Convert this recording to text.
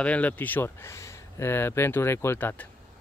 Avem lăptișor pentru recoltat.